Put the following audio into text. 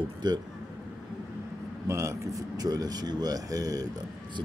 ما كيفتشوا على شي واحد.